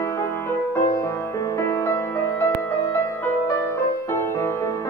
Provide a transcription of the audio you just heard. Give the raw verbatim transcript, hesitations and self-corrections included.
(no speech)